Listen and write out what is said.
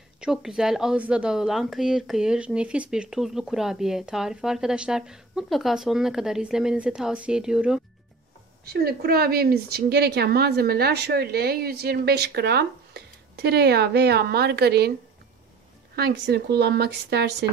Çok güzel ağızda dağılan kıyır kıyır nefis bir tuzlu kurabiye tarifi arkadaşlar. Mutlaka sonuna kadar izlemenizi tavsiye ediyorum. Şimdi kurabiyemiz için gereken malzemeler şöyle: 125 gram tereyağı veya margarin, hangisini kullanmak isterseniz.